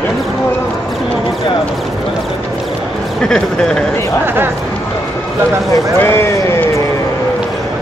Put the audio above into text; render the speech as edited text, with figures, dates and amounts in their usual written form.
Se fue.